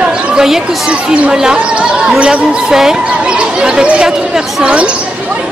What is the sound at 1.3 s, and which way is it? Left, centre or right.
Speech, centre.